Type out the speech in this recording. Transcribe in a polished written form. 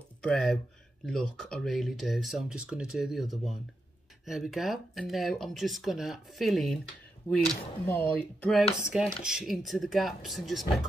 brow look, I really do. So I'm just going to do the other one. There we go. And now I'm just going to fill in with my brow sketch into the gaps and just make